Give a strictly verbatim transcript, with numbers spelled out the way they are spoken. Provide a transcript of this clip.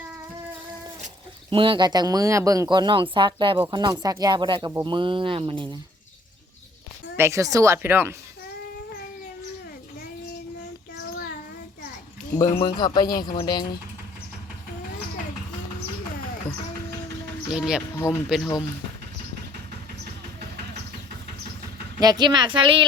เมื่อกะจังเมื่อเบิ่งก่อนน้องซักได้บ่คันน้องซักยาบ่ได้ก็บ่เมื่อมื้อนี้นะ แตกสวดๆพี่น้อง เบิ่งเบิ่งเข้าไปแย่งขโมยแดงนี่ ยายเรียบห่มเป็นห่ม อยากกินหมากสาลี